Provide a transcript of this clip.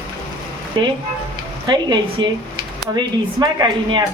તે થઈ ગઈ છે. હવે ડીશમાં કાઢીને.